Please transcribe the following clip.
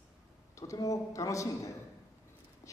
とても楽しいんだよ。